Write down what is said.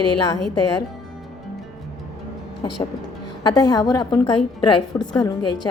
केलेला आहे तयार अशा पद्धती. आता ह्यावर आपण काही ड्रायफ्रूट्स घालून घ्यायचे.